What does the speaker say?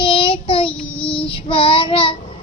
तो ईश्वर.